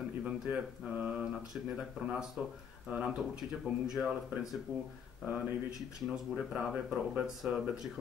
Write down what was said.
Ten event je na 3 dny, tak pro nás nám to určitě pomůže, ale v principu největší přínos bude právě pro obec Bedřichov.